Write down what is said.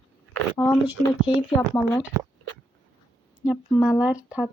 Alan dışında keyif yapmalar. Yapmalar.